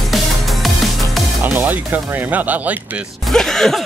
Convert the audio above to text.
I don't know why you covering your mouth. I like this.